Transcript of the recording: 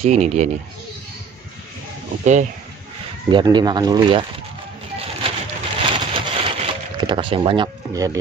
Sini dia nih. Oke, biarin dia makan dulu ya. Kita kasih yang banyak biar dia.